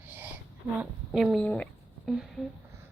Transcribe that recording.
Hemen yemeyeyim.